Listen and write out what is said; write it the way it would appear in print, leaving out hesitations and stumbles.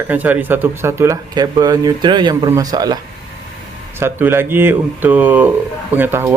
Akan cari satu persatu lah kabel neutral yang bermasalah. Satu lagi untuk pengetahuan.